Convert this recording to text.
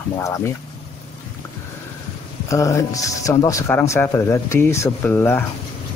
Mengalami. Contoh sekarang saya berada di sebelah.